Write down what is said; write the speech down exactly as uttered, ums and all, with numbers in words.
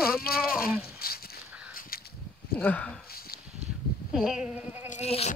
No.